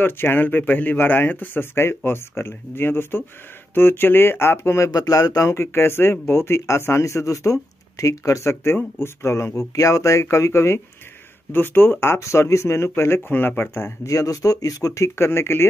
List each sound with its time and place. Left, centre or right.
0.0 s speech: left
5.5 s speech: left
9.8 s speech: left
11.5 s speech: left
12.2 s speech: left
13.3 s speech: left
14.0 s speech: left
15.1 s speech: left